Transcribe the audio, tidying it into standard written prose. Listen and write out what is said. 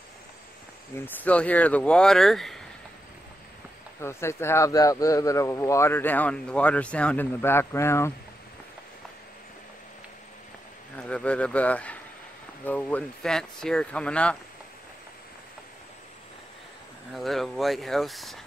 You can still hear the water. So it's nice to have that little bit of water down, the water sound in the background. Got a bit of a little wooden fence here coming up. A little white house.